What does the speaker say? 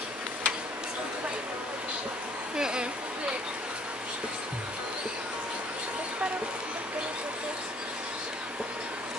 Mm. Ba't parang ba't ganito to?